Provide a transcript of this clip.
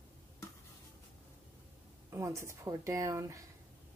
Once it's poured down,